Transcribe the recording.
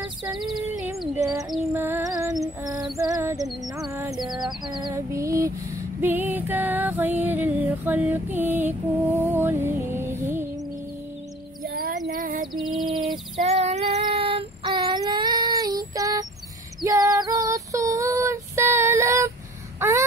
وسلم دائما أبدا على حبيبك خير الخلق كلهم. يا نبي سلام عليك، يا رسول سلام.